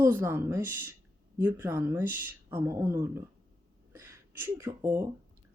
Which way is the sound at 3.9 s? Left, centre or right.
Centre.